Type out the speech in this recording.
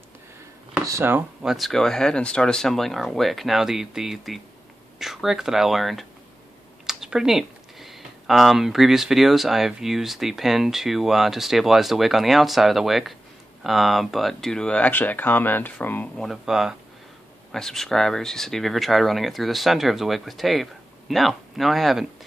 So let's go ahead and start assembling our wick. Now the trick that I learned is pretty neat. In previous videos I've used the pin to stabilize the wick on the outside of the wick, but due to actually a comment from one of my subscribers, he said, have you ever tried running it through the center of the wick with tape? No, I haven't.